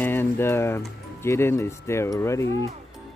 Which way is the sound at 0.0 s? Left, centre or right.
Centre.